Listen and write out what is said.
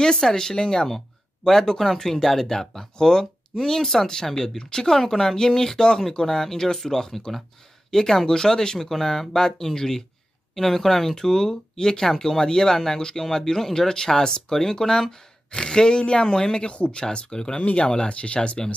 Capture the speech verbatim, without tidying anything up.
یه سر شلنگمو باید بکنم تو این در دبم. خب نیم سانتش هم بیاد بیرون. چیکار می‌کنم؟ یه میخ داغ می‌کنم، اینجا رو سوراخ می‌کنم، یکم گشادش می‌کنم، بعد اینجوری اینو می‌کنم این تو، یکم که اومد، یه بند انگشت که اومد بیرون، اینجا رو چسب کاری می‌کنم. خیلی هم مهمه که خوب چسب کاری کنم. می‌گم حالا از چه چسبی هم.